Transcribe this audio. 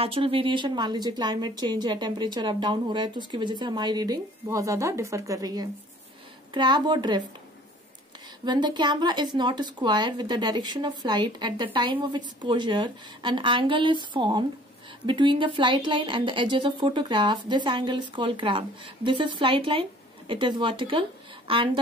Natural variation, मान लीजिए climate change है, temperature up down हो रहा है, तो उसकी वजह से हमारी रीडिंग बहुत ज्यादा डिफर कर रही है। Crab और drift. When the camera is not square with the direction of flight at the time of exposure, an angle is formed between the flight line and the edges of photograph. This angle is called crab. This is flight line, it is vertical, and the